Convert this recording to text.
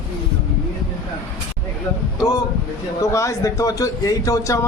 তো গাইস দেখতে পাচ্ছ, এইটা হচ্ছে আমার।